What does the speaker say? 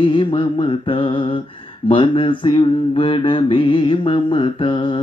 మమత, మనసివ్వడమే మమత.